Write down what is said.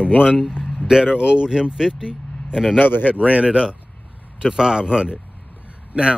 One debtor owed him 50 and another had ran it up to 500. Now,